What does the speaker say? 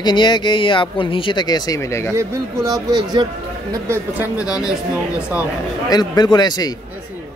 लेकिन यह है कि ये आपको नीचे तक ऐसे ही मिलेगा। ये बिल्कुल आपको एग्जैक्ट 90-95 दाने इसमें होंगे साफ, बिल्कुल ऐसे ही।